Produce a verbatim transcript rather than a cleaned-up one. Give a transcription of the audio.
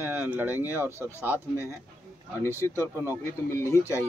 लड़ेंगे और सब साथ में हैं और निश्चित तौर पर नौकरी तो मिलनी ही चाहिए।